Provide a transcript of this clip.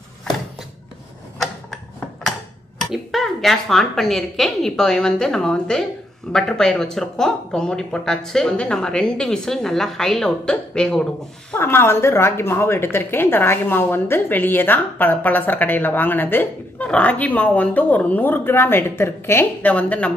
இப்போ case on பண்ணியிருக்கேன். இப்போ வந்து நம்ம வந்து பட்டர் பயிர் வச்சுருக்கோம். இப்போ மூடி போட்டாச்சு. வந்து நம்ம 2 விசில் நல்லா ஹையில் விட்டு வேக விடுவோம். இப்போ அம்மா வந்து ராகி மாவு எடுத்திருக்கேன். இந்த ராகி மாவு வந்து வெளியே தான் பலசர கடையில் வாங்கினது. இப்போ ராகி மாவு வந்து ஒரு 100 கிராம் எடுத்திருக்கேன். இதை வந்து நம்ம